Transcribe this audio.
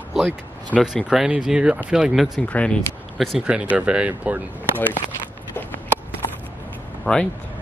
Like, there's nooks and crannies here. I feel like nooks and crannies are very important. Like, right?